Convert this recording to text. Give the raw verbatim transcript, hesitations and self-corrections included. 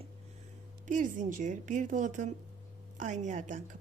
Bir zincir, bir doladım, aynı yerden.